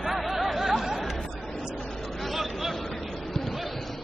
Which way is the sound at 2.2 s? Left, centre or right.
Centre.